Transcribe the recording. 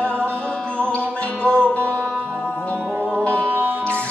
You may go.